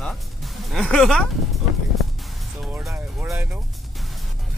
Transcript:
Huh? Okay. So what I know?